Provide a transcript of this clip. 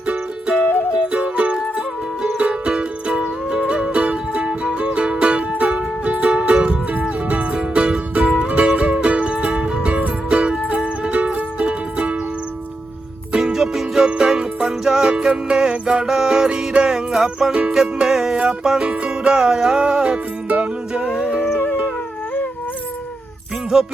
Pinjo pinjo teng panja kene gadari reng apang kedme apang turaya tinam je. Pinjo.